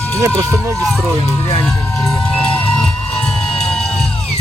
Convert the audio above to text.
Не, просто ноги стройные. Зря никто не приехал.